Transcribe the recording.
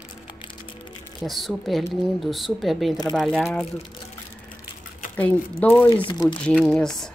Que é super lindo, super bem trabalhado. Tem dois budinhas.